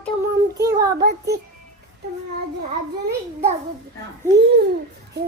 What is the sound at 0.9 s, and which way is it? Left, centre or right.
Speech, right.